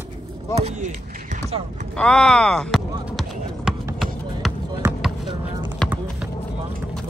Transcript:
Oh yeah. Ah.